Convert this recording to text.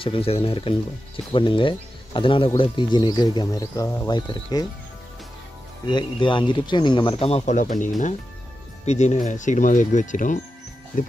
Disturbance எதனா இருக்குன்னு check பண்ணுங்கள். அதனால் கூட பீஜியன் எக் வைக்காமல் இருக்க வாய்ப்பு இருக்குது. இது 5 டிப்ஸையும் நீங்கள் மறக்காமல் ஃபாலோ பண்ணிங்கன்னா பீஜியனை சீக்கிரமாகவே எக் வச்சிடும். இது.